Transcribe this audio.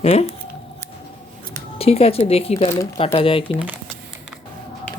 হ্যাঁ, ঠিক আছে, দেখি তাহলে কাটা যায় কি না।